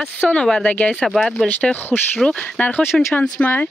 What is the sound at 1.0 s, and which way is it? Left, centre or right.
Speech, centre.